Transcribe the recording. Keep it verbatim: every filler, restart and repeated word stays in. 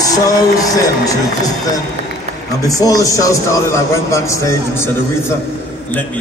So thin, she was this thin. And before the show started, I went backstage and said, "Aretha, let me